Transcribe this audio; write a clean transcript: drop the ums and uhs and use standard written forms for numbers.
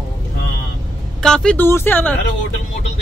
हाँ। काफी दूर से आना। यार होटल मोटल।